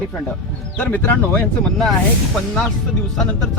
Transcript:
Different. तर मित्रांनो, यांचं म्हणणं आहे की 50 दिवसानंतर.